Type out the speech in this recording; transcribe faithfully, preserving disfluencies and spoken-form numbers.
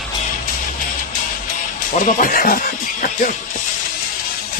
Guarda para allá.